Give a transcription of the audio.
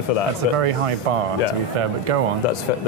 For that. That's a very high bar, to be fair, but go on. That's